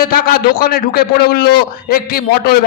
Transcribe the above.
থাকা দোকানে ঢুকে পড়ল একটি মোটর।